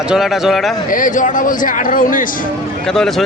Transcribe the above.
জোড়াটা জোড়াটা? এই জোড়াটা বলছে 18-19। কত হলে?